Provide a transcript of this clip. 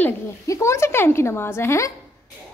लगी है। ये कौन से टाइम की नमाज है, हैं?